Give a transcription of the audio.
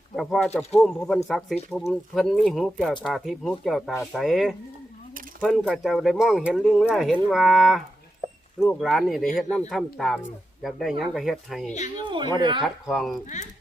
เจ้าพ่อเจ้าภูมิผู้เพิ่นศักดิ์สิทธิ์ผู้เพิ่นมีหูแก้วตาทิพย์หูแก้วตาใส เพิ่นก็จะได้มองเห็นลิงและเห็นว่า ลูกหลานนี่ได้เฮ็ดน้ำทำตาม อยากได้หยังก็เฮ็ดให้บ่ได้ขัดข้อง